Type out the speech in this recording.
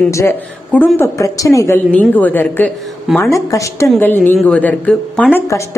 குடும்ப பிரச்சனைகள் நீங்குவதற்கு, மன கஷ்டங்கள் நீங்குவதற்கு, பண கஷ்ட.